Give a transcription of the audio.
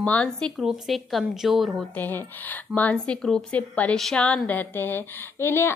मानसिक रूप से कमज़ोर होते हैं, मानसिक रूप से परेशान रहते हैं। इन्हें।